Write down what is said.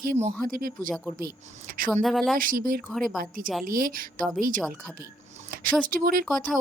মহাদেবের পূজা করবে। সন্ধ্যাবেলা শিবের ঘরে বাতি জ্বালিয়ে তবেই জল খাবে। ষষ্ঠী বুড়ির কথা।